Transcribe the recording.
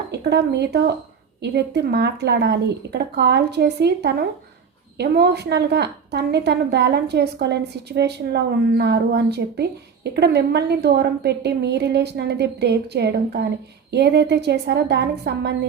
ఇక్కడ మీతో ఈ వ్యక్తి మాట్లాడాలి. ఇక్కడ కాల్ చేసి తను ఎమోషనల్గా తన్ని తను బ్యాలెన్స్ చేసుకోలేని సిచ్యువేషన్లో ఉన్నారు అని చెప్పి ఇక్కడ మిమ్మల్ని దూరం పెట్టి మీ రిలేషన్ అనేది బ్రేక్ చేయడం కానీ ఏదైతే చేశారో దానికి సంబంధించి.